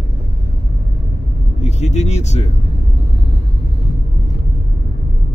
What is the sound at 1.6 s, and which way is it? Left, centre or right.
Speech, left.